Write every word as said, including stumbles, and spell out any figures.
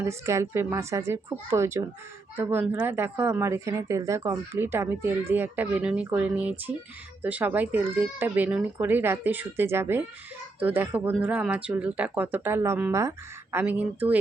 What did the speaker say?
স্ক্যাল্পে মাসাজের খুব প্রয়োজন। তো বন্ধুরা দেখো, আমার এখানে তেল দেওয়া কমপ্লিট। আমি তেল দিয়ে একটা বেনুনি করে নিয়েছি। তো সবাই তেল দিয়ে একটা বেনুনি করেই রাতে শুতে যাবে। তো দেখো বন্ধুরা, আমার চুলটা কতটা লম্বা। আমি কিন্তু।